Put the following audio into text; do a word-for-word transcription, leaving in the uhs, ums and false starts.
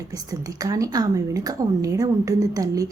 కనిపిస్తుంది, కానీ ఆమె వెనుక ఓ నీడ ఉంటుంది తల్లి.